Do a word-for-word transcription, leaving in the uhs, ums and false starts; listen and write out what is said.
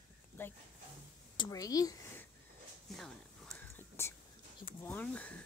Like three? No, no. Like, two, like one.